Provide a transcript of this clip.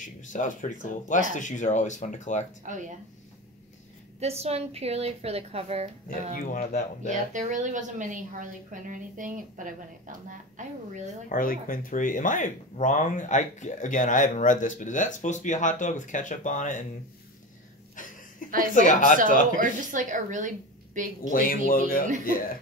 So that was pretty cool. Last issues are always fun to collect. Oh, yeah. This one purely for the cover. Yeah, you wanted that one back. Yeah, there really wasn't many Harley Quinn or anything, but when I found that, I really liked Harley Quinn 3. Am I wrong? Again, I haven't read this, but is that supposed to be a hot dog with ketchup on it? And I it's like a hot dog. Or just like a really big lame logo. Bean. Yeah.